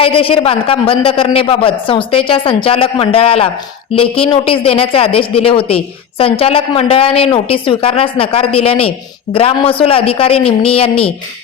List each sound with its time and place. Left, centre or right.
0.0 s speech: centre